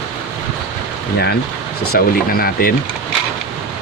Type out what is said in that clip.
Ayan, sasauli na natin.